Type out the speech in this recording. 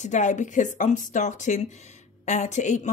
Today because I'm starting to eat my